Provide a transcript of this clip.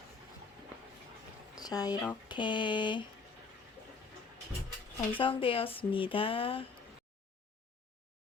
자, 이렇게 완성되었습니다.